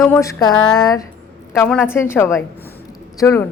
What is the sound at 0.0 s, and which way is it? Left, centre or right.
Speech, centre.